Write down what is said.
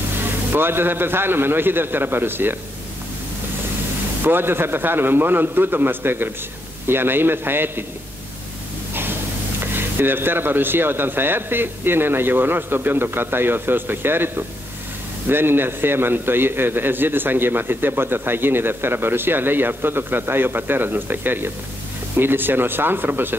Πότε θα πεθάνουμε, όχι η δεύτερα παρουσία. Πότε θα πεθάνουμε, μόνον τούτο μας το έκρυψε, για να είμαστε έτοιμοι. Η δευτέρα παρουσία όταν θα έρθει είναι ένα γεγονός το οποίο το κρατάει ο Θεός στο χέρι του. Δεν είναι θέμα, ζήτησαν και οι μαθητές πότε θα γίνει η δευτέρα παρουσία, λέει αυτό το κρατάει ο πατέρας μου στα χέρια του. Μίλησε ενός άνθρωπος.